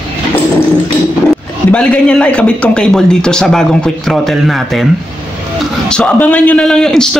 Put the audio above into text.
Di bali ganyan lang ikabit tong cable dito sa bagong quick throttle natin. So abangan nyo na lang yung installation.